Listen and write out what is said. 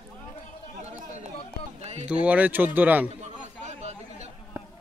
2 ওভারে 14 রান।